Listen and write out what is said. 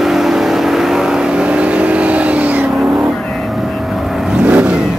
(no speech)